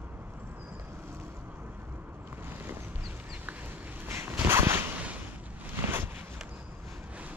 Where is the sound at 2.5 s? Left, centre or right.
Right.